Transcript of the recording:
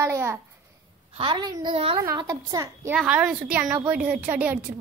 வேலையா? ஹார்லைன் இருந்ததுனால நான் தப்பிச்சேன். ஏன்னா ஹார்லைன் சுற்றி அண்ணா போயிட்டு ஹெட்ஷாட்டே அடிச்சிருப்போம்.